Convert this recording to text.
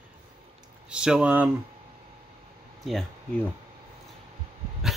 So, yeah, you.